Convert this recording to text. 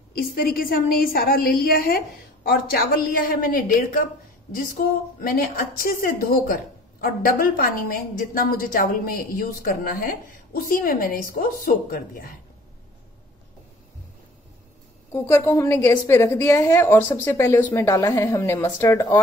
इस तरीके से हमने ये सारा ले लिया है और चावल लिया है मैंने 1.5 कप, जिसको मैंने अच्छे से धोकर और डबल पानी में जितना मुझे चावल में यूज करना है उसी में मैंने इसको सोक कर दिया है। कुकर को हमने गैस पे रख दिया है और सबसे पहले उसमें डाला है हमने मस्टर्ड।